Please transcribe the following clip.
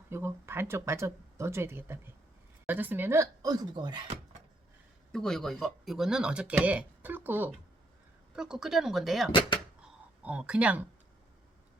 요거 반쪽 마저 넣어줘야 되겠다. 배. 넣어줬으면은 어이구 무거워라. 요거는 어저께 풀국 끓여놓은 건데요. 그냥.